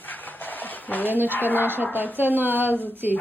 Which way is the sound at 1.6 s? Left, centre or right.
Right.